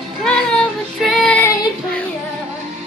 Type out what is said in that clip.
Kind of a trade for ya.